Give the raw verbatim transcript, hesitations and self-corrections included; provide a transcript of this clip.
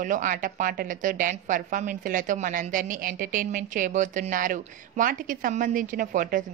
ఆటపాటలతో, డ్యాన్స్ పర్ఫార్మెన్స్లతో మనందరినీ ఎంటర్టైన్మెంట్ చేయబోతున్నారు. వాటికి సంబంధించిన ఫొటోస్.